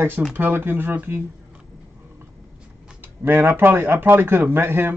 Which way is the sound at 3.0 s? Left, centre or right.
Right.